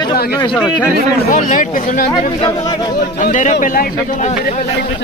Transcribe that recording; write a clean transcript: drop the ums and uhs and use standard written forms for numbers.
Light पे चलो, अंधेरे पे लाइट पे चलो, अंधेरे पे लाइट पे।